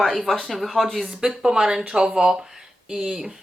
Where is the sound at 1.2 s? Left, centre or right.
Centre.